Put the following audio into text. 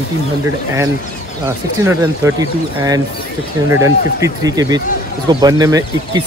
1632 and 1653 के बीच इसको बनने में 21।